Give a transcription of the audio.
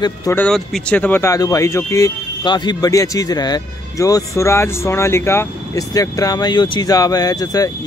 थोड़ा बहुत पीछे से बता दूं भाई, जो कि काफ़ी बढ़िया चीज़ रहा है। जो स्वराज सोनालिका इस ट्रैक्टर में यो चीज़ आवे है, जैसे।